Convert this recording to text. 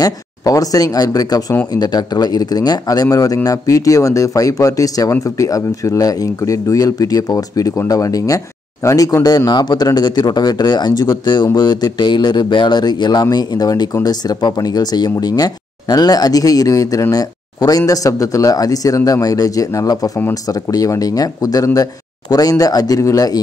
Power steering oil break ஆப்ஷனும் இந்த டிராக்டரில் இருக்குதுங்க. அதே மாதிரி பார்த்தீங்கன்னா PTO வந்து 540 750 RPM ஸ்பீடில் இயங்கக்கூடிய dual PTO power speed கொண்ட வண்டிங்க. வண்டி கொண்டு 42 கத்தி ரொட்டவேட்டரு, 5 கொத்து 9 கொத்து டெய்லரு, பேலரு எல்லாமே இந்த வண்டி கொண்டு சிறப்பாக பணிகள் செய்ய முடியுங்க. நல்ல அதிக இருவைத்திறன், குறைந்த சப்தத்தில் அதிசிறந்த மைலேஜ், நல்ல பர்ஃபார்மன்ஸ் தரக்கூடிய வண்டிங்க. குறைந்த அதிர்வில்.